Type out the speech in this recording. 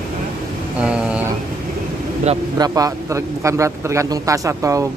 Berapa bukan berarti tergantung tas atau